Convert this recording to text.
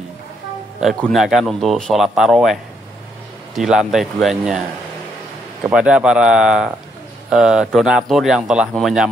Digunakan untuk sholat taraweh di lantai duanya. Kepada para donatur yang telah